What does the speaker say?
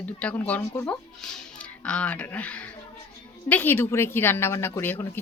দুধটা এখন গরম করব, আর দেখি দুপুরে কি রান্না বান্না করি, এখনো।